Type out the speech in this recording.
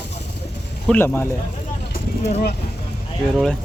कुठला माल आहे? वेरोळ.